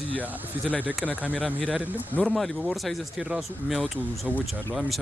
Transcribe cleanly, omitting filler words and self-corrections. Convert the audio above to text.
ፊት ላይ ደቅነ ካሜራ መሄድ አይደለም። Normally በቦርሳ ይዘህ ስትሄድ ራሱ የሚያወጡ ሰዎች አሉ።